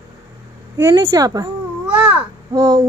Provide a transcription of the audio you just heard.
Ini siapa? Uwa. Oh.